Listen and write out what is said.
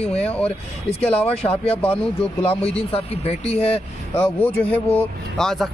हुए हैं। और इसके अलावा शाफिया बानू जो गुलाम मोहिउद्दीन साहब की बेटी है, वो जो है वो।